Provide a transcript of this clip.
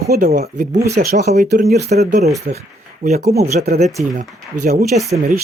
Ходово відбувся шаховий турнір серед дорослих, у якому вже традиційно взяв участь семирічний.